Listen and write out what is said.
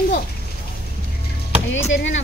ஐயோ, தெரிஞ்சா நான்.